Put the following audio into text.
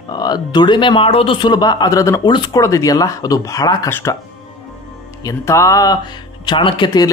ದುಡಿಮೆ ಮಾಡೋದು ಸುಲಭ, ಆದರೆ ಅದನ್ನು ಉಳಿಸ್ಕೊಳ್ಳೋದಿದೆಯಲ್ಲ ಅದು ಬಹಳ ಕಷ್ಟ. ಎಂಥ ಚಾಣಕ್ಯತೆ.